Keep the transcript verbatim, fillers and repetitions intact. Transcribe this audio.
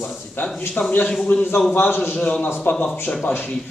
Tak? Gdzieś tam ja się w ogóle nie zauważę, że ona spadła w przepaść i